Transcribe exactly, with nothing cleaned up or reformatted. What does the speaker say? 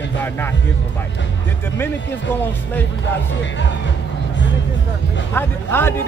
Are not Israelites. Did Dominicans go on slavery by ship? How did, how did